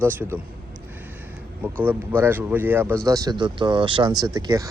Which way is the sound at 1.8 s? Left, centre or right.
Centre.